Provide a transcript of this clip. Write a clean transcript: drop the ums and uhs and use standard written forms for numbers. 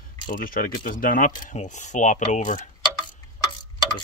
So we'll just try to get this done up and we'll flop it over to the